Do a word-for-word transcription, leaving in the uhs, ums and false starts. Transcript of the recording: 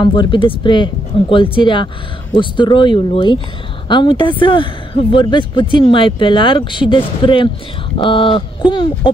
Am vorbit despre încolțirea usturoiului. Am uitat să vorbesc puțin mai pe larg și despre uh, cum